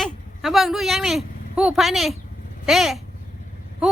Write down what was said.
มาเบิ่งดูยังนี่ ฮูปไผนี่ เต้ ฮู